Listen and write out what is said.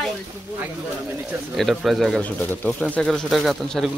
এটার প্রাইস 1100 টাকা। তো ফ্রেন্ডস 1100 টাকা কাতান শাড়িগুলো।